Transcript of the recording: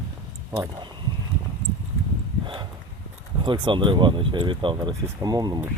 Ладно. Олександра Івановича я вітав на російськомовному.